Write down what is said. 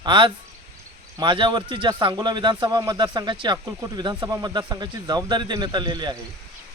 आज माझ्यावरती ज्या सांगोला विधानसभा मतदारसंघाची, अक्कलकोट विधानसभा मतदारसंघाची जबाबदारी देण्यात आलेली आहे.